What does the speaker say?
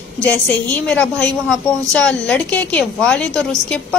जैसे ही मेरा भाई वहां पहुंचा, लड़के के वालिद और उसके